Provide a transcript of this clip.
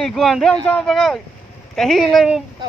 Guan, diyan sa pa ka. Kahinay mo.